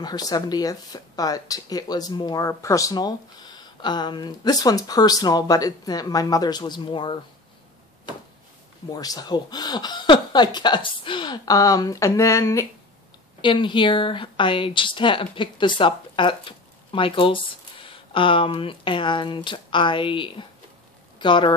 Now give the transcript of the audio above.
Her 70th, but it was more personal. This one's personal, but my mother's was more so, I guess. And then in here, I just picked this up at Michael's, and I got her.